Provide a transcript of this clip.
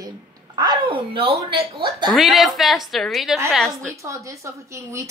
I don't know, Nick. What the Read it faster. Read it faster. I am retarded, so freaking.